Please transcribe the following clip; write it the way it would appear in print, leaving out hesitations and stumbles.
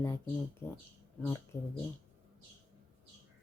ആക്കി നോക്കുക, മറക്കരുത്.